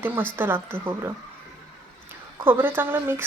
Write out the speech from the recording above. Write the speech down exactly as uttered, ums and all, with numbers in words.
ते मस्त लागतं खोबरं. खोबरं चांगलं मिक्स.